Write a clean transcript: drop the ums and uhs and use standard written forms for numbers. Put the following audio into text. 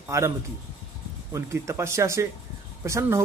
आरंभ की। उनकी तपस्या से प्रसन्न।